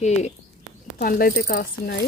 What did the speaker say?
పండ్లు అయితే కాస్తున్నాయి.